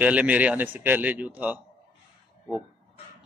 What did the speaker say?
पहले मेरे आने से पहले जो था वो।